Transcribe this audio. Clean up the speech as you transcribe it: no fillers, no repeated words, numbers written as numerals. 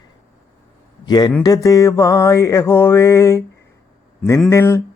എന്റെ ദൈവമായ യഹോവേ, നിന്നിൽ.